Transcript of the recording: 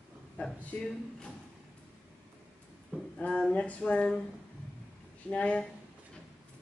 Up 2. Next one, Shania.